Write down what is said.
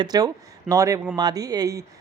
ক্ষেত্রেও নর এবং মাদি এই।